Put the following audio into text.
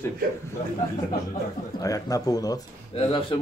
Szybciej. A jak na północ? Ja zawsze.